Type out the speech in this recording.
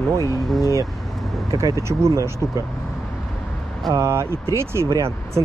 но и не какая-то чугунная штука. И третий вариант.